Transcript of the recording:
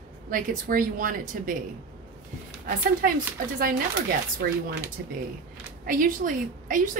Like it's where you want it to be. Sometimes a design never gets where you want it to be. I usually